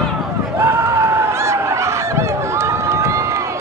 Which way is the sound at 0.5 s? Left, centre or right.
Right.